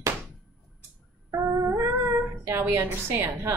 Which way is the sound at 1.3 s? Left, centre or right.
Right.